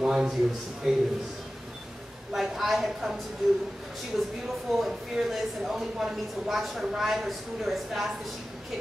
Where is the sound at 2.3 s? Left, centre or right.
Centre.